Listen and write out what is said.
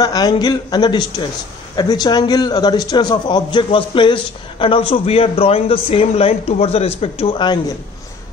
Angle and the distance. At which angle the distance of object was placed, and also we are drawing the same line towards the respective angle.